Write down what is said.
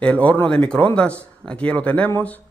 El horno de microondas. Aquí ya lo tenemos.